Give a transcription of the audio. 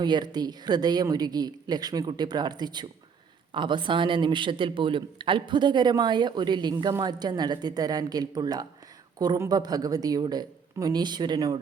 ഉയർത്തി ഹൃദയമുരുകി ലക്ഷ്മിക്കുട്ടി പ്രാർത്ഥിച്ചു. അവസാന നിമിഷത്തിൽ പോലും അത്ഭുതകരമായ ഒരു ലിംഗമാറ്റം നടത്തിത്തരാൻ കെൽപ്പുള്ള കുറുമ്പ ഭഗവതിയോട്, മുനീശ്വരനോട്.